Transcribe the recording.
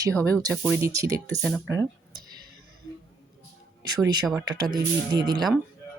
হবে, উঁচা করে দিচ্ছি, দেখতেছেন আপনারা। সরিষা বাটাটা দিয়ে দিলাম।